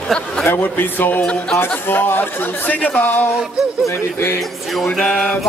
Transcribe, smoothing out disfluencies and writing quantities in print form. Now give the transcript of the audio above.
There would be so much more to sing about, so many things you'll never.